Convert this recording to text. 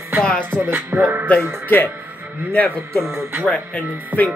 Fire, so that's what they get. Never gonna regret anything.